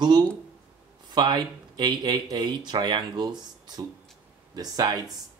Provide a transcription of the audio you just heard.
Glue 5 AAA triangles to the sides.